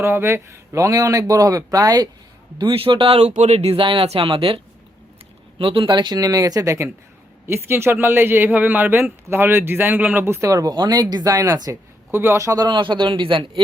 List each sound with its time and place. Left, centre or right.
0.0 s speech: right
2.6 s speech: right
5.5 s speech: right
10.5 s speech: right
12.1 s speech: right
12.5 s a man's voice: right